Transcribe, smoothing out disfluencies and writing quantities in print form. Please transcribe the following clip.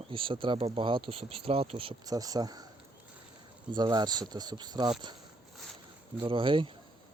І ще треба багато субстрату, щоб це все завершити. Субстрат дорогий.